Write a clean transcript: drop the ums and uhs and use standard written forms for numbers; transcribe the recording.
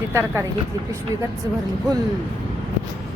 ती तरकारी घेतली, पिशवी गच्च भरली फुल.